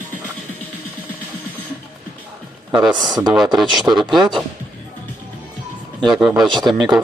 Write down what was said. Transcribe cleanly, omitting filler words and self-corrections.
Раз, два, три, чотири, п'ять. Як ви бачите, мікрофон.